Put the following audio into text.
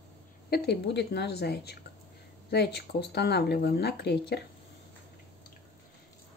Это и будет наш зайчик. Зайчика устанавливаем на крекер.